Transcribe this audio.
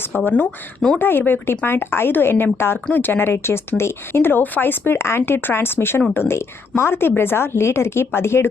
పవర్ను, 121.5 NM టార్క్ను generate చేస్తుంది. ఇందులో 5 speed anti transmission ఉంటుంది. మారుతి బ్రెజా లీటర్కి 17.